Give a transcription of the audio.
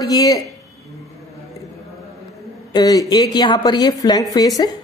ये एक यहाँ पर ये फ्लैंक फेस है।